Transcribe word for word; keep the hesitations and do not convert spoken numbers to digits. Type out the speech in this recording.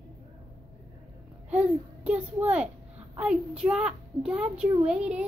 Has guess what? I dra- graduated.